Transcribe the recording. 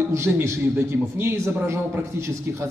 Уже Миша Евдокимов не изображал практически.